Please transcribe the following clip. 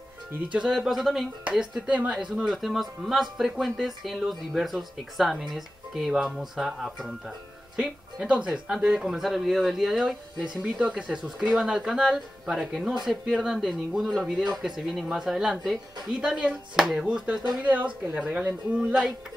Y dicho sea de paso también, este tema es uno de los temas más frecuentes en los diversos exámenes que vamos a afrontar, ¿sí? Entonces, antes de comenzar el video del día de hoy, les invito a que se suscriban al canal para que no se pierdan de ninguno de los videos que se vienen más adelante. Y también, si les gustan estos videos, que les regalen un like.